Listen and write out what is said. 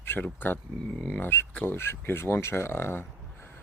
Przeróbka na szybkie złącze, a